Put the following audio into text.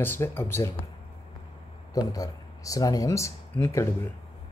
Absurd. 96. Synonyms: incredible.